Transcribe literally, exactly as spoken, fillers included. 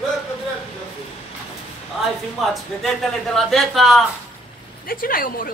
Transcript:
Hai, filmați, vedetele de la Deta! De ce n-ai omorât?